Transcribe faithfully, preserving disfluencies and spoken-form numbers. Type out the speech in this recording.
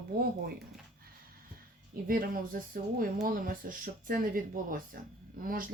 Богу і віримо в З С У, і молимося, щоб це не відбулося. Можливо,